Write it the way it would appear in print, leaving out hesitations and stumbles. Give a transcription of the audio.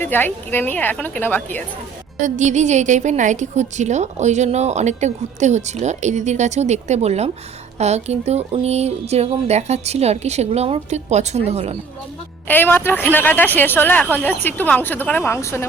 যাই কিনে নিয়ে, এখনো কেনা বাকি আছে। তো দিদি যেই টাইপের নাইটি খুঁজছিল ওই জন্য অনেকটা ঘুরতে হচ্ছিল। এই দিদির কাছেও দেখতে বললাম, কিন্তু উনি যেরকম দেখাচ্ছিল আর কি, সেগুলো আমার ঠিক পছন্দ হলো না। এই মাত্র কেনাকাটা শেষ হলো, এখন যাচ্ছি একটু মাংস দোকানে মাংস নেব।